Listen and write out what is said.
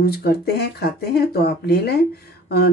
Use करते हैं, खाते हैं, तो आप ले लें।